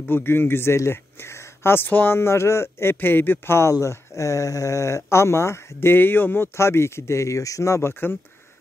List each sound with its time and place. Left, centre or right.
0.1 s speech: left
3.8 s speech: left
7.9 s speech: left